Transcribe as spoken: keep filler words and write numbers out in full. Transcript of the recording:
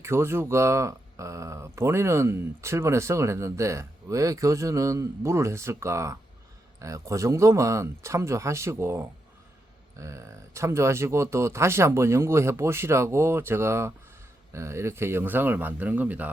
교주가 어, 본인은 칠 번에 성을 했는데 왜 교주는 무를 했을까? 에, 그 정도만 참조하시고 에, 참조하시고 또 다시 한번 연구해 보시라고 제가 에, 이렇게 영상을 만드는 겁니다.